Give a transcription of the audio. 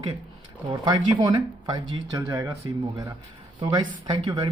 Okay, तो और 5G phone है, 5G चल जाएगा सिम वगैरह। तो guys thank you very.